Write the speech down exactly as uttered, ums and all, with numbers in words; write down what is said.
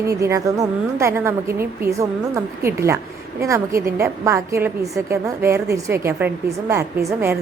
ഇനി ഇതിനകത്തുനിന്ന് ഒന്നും തന്നെ നമുക്കിനി പീസ് ഒന്നും നമുക്ക് കിട്ടില്ല. ഇനി നമുക്കിതിന്റെ ബാക്കിയുള്ള പീസൊക്കെ ഒന്ന് വേറെ തിരിച്ച് വെക്കാം. ഫ്രണ്ട് പീസും ബാക്ക് പീസും വേറെ.